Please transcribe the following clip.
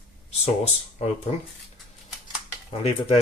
sauce open. I'll leave it there.